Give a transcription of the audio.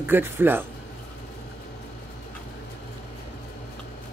Good flow.